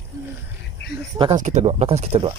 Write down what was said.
Belakang sikit dua, belakang sikit dua.